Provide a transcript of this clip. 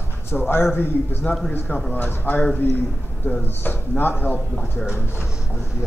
So IRV does not produce compromise. IRV does not help libertarians. The